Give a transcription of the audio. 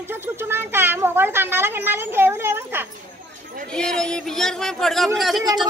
కూర్చున్నాం ఇంకా మొగోళ్ళకి అన్నాలి గిన్నాలి ఇంకేమి లేవు. ఇంకా ఈ బియ్యానికి మేము పడిగాపులు కాసి.